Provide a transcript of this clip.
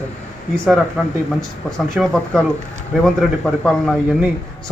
ఈసారి అట్లాంటి మంచి సంక్షేమ పథకాలు, రేవంత్ రెడ్డి పరిపాలన ఇవన్నీ.